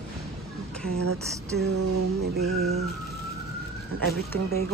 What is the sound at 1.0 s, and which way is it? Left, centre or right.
Speech, right.